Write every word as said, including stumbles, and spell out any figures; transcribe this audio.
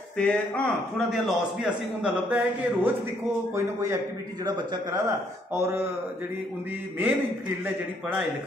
ते हां, थोह्ड़ा जेहा लॉस बी असेंगी होंदा लभदा ऐ कि रोज दिक्खो कोई ना कोई एक्टिविटी जेह्ड़ा बच्चा करा दा और जेह्ड़ी उंदी मेन फील्ड ऐ जेह्ड़ी पढ़ाई।